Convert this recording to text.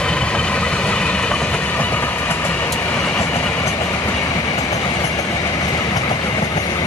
(no speech)